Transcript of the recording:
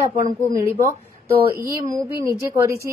ଆପଣଙ୍କୁ ମିଳିବ। ତ ଇଏ ମୁଁ ବି ନିଜେ କରିଛି।